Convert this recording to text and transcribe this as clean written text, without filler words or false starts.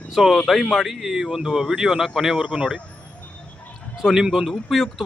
So ದಯಮಾಡಿ ಈ ಒಂದು ವಿಡಿಯೋನ ಕೊನೆಯವರೆಗೂ ನೋಡಿ. ಸೊ ನಿಮ್ಗೊಂದು ಉಪಯುಕ್ತ.